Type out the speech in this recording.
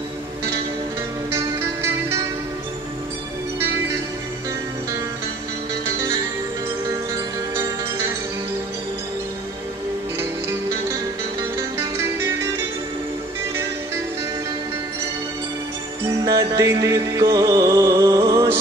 न दिन को।